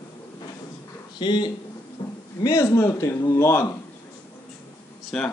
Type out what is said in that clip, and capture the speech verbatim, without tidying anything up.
Que mesmo eu tendo um log, certo?